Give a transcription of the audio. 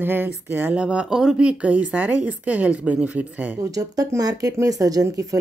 है। इसके अलावा और भी कई सारे इसके हेल्थ बेनिफिट्स है। तो जब तक मार्केट में सहजन की फली